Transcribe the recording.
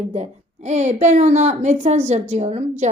Ben ona mesaj atıyorum.